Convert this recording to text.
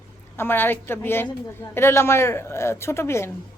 আমার আরেকটা বিয়ান, এটা হলো আমার ছোট বিয়ান।